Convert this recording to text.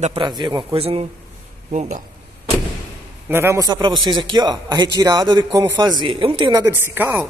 Dá pra ver alguma coisa? Não, não dá. Nós vamos mostrar pra vocês aqui, ó, a retirada de como fazer. Eu não tenho nada desse carro.